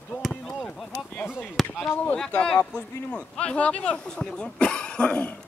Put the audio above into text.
Bravo, bă. A pus bine, mă. A pus. Nebun?